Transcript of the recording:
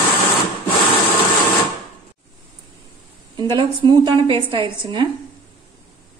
இந்த அளவுக்கு ஸ்மூத்தான பேஸ்ட் ஆயிருச்சுங்க.